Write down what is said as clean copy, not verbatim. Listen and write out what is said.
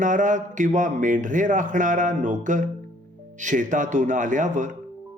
किंवा मेंढरे राखणारा नोकर शेतातून आल्यावर.